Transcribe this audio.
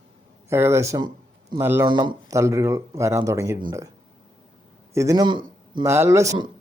ഏകദേശം നല്ലവണ്ണം തളിരുകൾ വരാൻ തുടങ്ങിയിട്ടുണ്ട്. ഇതിനും മേൽവശം.